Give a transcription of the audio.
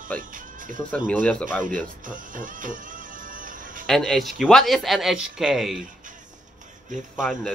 Like, it looks like millions of audience. NHK. What is NHK? Define.